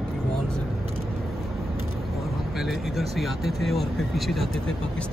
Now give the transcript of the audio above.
की वॉल्स हैं और हम पहले इधर से ही आते थे और फिर पीछे जाते थे पाकिस्तान।